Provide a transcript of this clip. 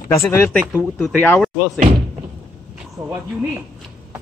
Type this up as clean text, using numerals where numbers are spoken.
Does it really take 2 to 3 hours? We'll see. So what you need?